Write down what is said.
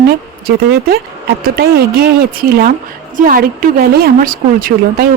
যেতে যেতে এতটাই এগিয়ে গেছিলাম যে আরেকটু গেলেই আমার স্কুল ছিল, তাই।